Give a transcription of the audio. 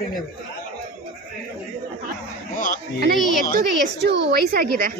ಅಣ್ಣ, ಈ ಎತ್ತುಗೆ ಎಷ್ಟು ವಯಸ್ಸಾಗಿದೆ?